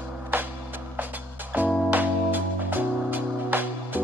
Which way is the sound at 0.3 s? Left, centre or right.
Right.